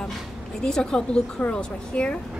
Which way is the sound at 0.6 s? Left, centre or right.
Centre.